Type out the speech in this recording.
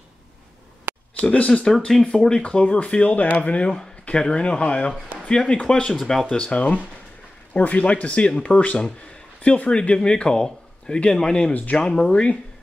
So this is 1340 Cloverfield Avenue, Kettering, Ohio. If you have any questions about this home, or if you'd like to see it in person, feel free to give me a call. Again, my name is John Murray.